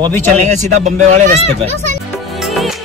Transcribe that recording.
अभी चलेंगे सीधा बम्बे वाले रास्ते पे।